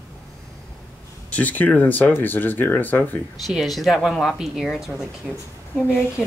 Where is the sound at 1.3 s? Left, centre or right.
Left.